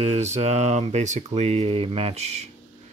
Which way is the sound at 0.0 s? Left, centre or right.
Right.